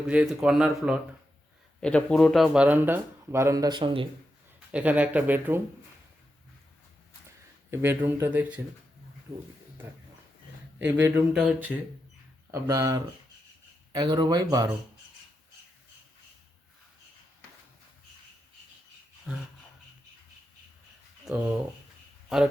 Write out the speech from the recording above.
যেহেতু corner plot, এটা পুরোটা বারান্দা, বারান্দার সঙ্গে এখানে একটা বেডরুম। এই বেডরুমটা দেখছেন, এই বেডরুমটা হচ্ছে আপনার 11 বাই 12। তো আর।